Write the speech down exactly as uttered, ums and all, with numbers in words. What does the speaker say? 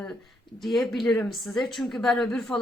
diyebilirim size. Çünkü ben öbür